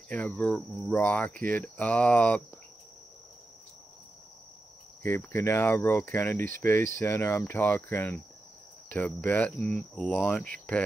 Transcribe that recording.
Ever rocket up. Cape Canaveral, Kennedy Space Center, I'm talking Tibetan launch pad.